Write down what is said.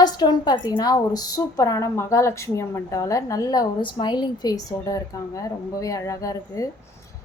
First one பார்த்தீங்கன்னா ஒரு சூப்பரான மகாலட்சுமி அம்மன் டாலர். நல்ல ஒரு ஸ்மைலிங் ஃபேஸோடு இருக்காங்க. ரொம்பவே அழகாக இருக்குது.